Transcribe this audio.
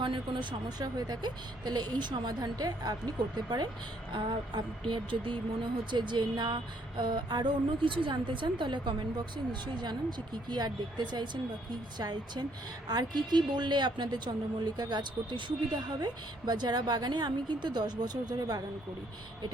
ধরনের কোনো সমস্যা হয়ে থাকে তাহলে এই সমাধানটা আপনি করতে পারেন। আপনি যদি মনে হচ্ছে যে না আরও অন্য কিছু জানতে চান, তাহলে কমেন্ট বক্সে নিশ্চয়ই জানান যে কী কী আর দেখতে চাইছেন বা কী চাইছেন, আর কি কি বললে আপনাদের চন্দ্রমল্লিকা গাছ করতে সুবিধা হবে। বা যারা বাগানে, আমি কিন্তু 10 বছর ধরে বাগান করি, এটা।